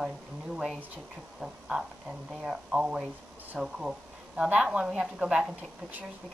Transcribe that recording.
New ways to trick them up, and they are always so cool. Now that one, we have to go back and take pictures.